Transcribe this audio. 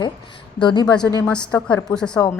दोन्ही बाजूने मस्त खरपूस असं.